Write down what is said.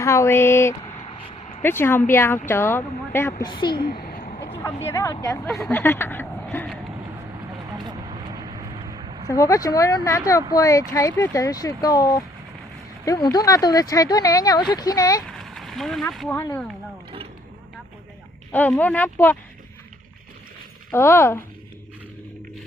Haus, peb tsis haus npias haus cawv, peb haus Pepsi. Xav koj tsis muaj lub hnab coj pua tshais ib pliag cawv swm koj. Twb mus tub nqa tus tshais tuaj ne, nyob ua sub khib ne. Muab lub hnab pua. Muab lub hnab pua.